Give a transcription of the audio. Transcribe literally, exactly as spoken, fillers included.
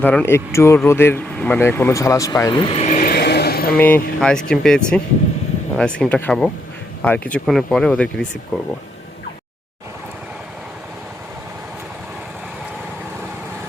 অসাধারণ, একটুও রোদের মানে কোনো ঝালাস পায়নি। আমি আইসক্রিম পেয়েছি, আইসক্রিমটা খাবো আর কিছুক্ষণের পরে ওদেরকে রিসিভ করব।